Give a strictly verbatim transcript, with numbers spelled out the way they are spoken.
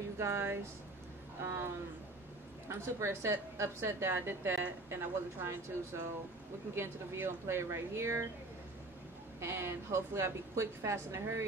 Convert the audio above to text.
You guys. Um, I'm super upset, upset that I did that and I wasn't trying to, so we can get into the video and play it right here. And hopefully I'll be quick, fast, in a hurry.